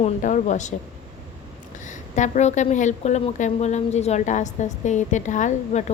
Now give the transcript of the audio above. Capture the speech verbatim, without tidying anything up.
মনটা ওর বসে। তারপরে ওকে আমি হেল্প করলাম, ওকে আমি বললাম যে জলটা আস্তে আস্তে এতে ঢাল, বাট।